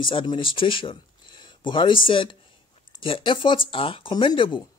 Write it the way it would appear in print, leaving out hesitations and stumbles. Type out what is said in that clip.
His administration. Buhari said their efforts are commendable.